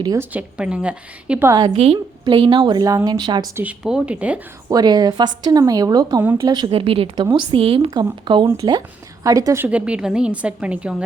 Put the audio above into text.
Videos check பண்ணுங்கள். இப்போ again ப்ளெயினாக ஒரு long and short stitch போட்டுட்டு ஒரு ஃபஸ்ட்டு நம்ம எவ்வளோ கவுண்ட்டில் சுகர் பீட் எடுத்தோமோ சேம் கவுண்ட்டில் அடுத்த சுகர் பீட் வந்து இன்சர்ட் பண்ணிக்கோங்க.